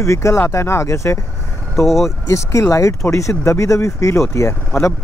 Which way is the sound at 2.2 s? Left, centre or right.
Left.